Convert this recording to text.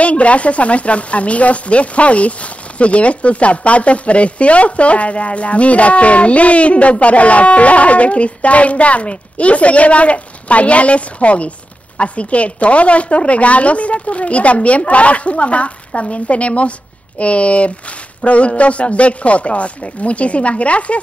Gracias a nuestros amigos de Huggies, se lleva estos zapatos preciosos. Para la Mira qué lindo para la playa, Cristal. Ven, dame. Y se lleva pañales Huggies. Así que todos estos regalos. Y también para su mamá, también tenemos productos de Kotex. Muchísimas gracias.